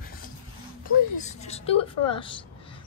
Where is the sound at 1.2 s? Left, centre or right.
Centre.